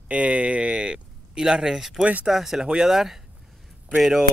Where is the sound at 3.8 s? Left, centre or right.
Right.